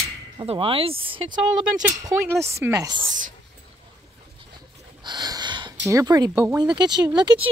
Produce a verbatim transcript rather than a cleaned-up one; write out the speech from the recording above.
Otherwise, it's all a bunch of pointless mess. You're a pretty boy. Look at you. Look at you.